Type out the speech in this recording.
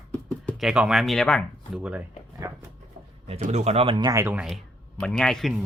แกะกล่องมามีอะไรบ้างดูกันเลยนะครับ เดี๋ยวจะมาดูกันว่ามันง่ายตรงไหน มันง่ายขึ้น